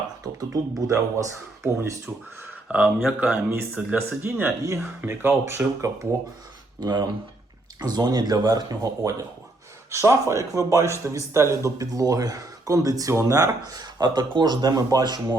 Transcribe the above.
Тобто тут буде у вас повністю м'яке місце для сидіння і м'яка обшивка по зоні для верхнього одягу. Шафа, як ви бачите, від стелі до підлоги, кондиціонер, а також де ми бачимо.